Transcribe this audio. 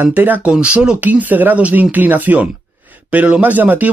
Delantera con solo 15 grados de inclinación. Pero lo más llamativo